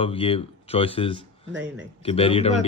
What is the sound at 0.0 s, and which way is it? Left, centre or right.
Speech, centre.